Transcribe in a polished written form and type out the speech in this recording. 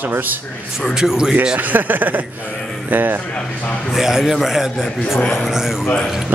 Customers. For 2 weeks. Yeah. Yeah. Yeah, I never had that before when I owned it.